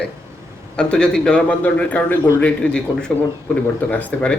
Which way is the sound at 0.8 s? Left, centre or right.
Centre.